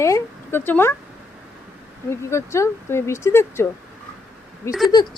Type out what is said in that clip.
কি করছো মা? তুমি কি করছো? তুমি বৃষ্টি দেখছো? বৃষ্টি দেখছো?